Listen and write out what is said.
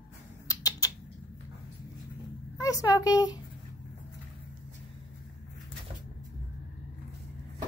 Hi, Smokey.